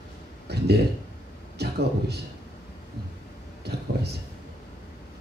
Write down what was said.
근데 착각하고 있어요. 착각하고 있어요.